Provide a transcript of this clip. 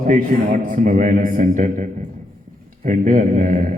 Asian autism awareness centre என்று அந்த.